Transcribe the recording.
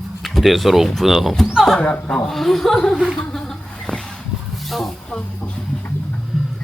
Det er så du ned. Ja, kommer.